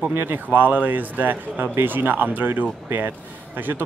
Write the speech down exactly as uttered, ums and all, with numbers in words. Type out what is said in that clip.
Poměrně chválili, zde běží na Androidu pět. Takže to